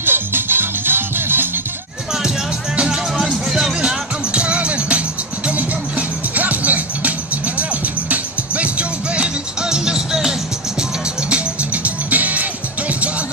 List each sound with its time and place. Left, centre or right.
0.0 s music: right
3.3 s music: centre
3.8 s music: right
10.8 s music: right